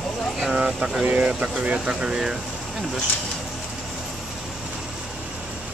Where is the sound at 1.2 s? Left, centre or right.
Right.